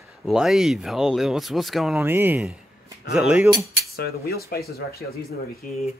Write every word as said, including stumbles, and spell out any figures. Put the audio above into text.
Lathe. Oh, what's, what's going on here? Is that Uh, legal? So the wheel spaces are actually, I was using them over here.